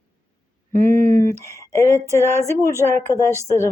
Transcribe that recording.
Evet, Terazi burcu arkadaşlarım.